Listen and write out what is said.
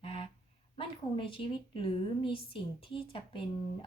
นะคะมั่นคงในชีวิตหรือมีสิ่งที่จะเป็น